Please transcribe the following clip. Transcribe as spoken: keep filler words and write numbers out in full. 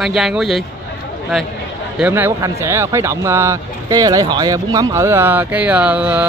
An Giang quý vị. Đây, thì hôm nay Quốc Thành sẽ khuấy động cái lễ hội bún mắm ở cái.